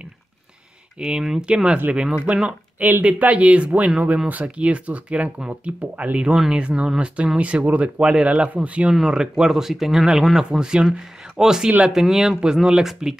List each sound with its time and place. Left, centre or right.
0.9 s speech: centre
8.9 s speech: centre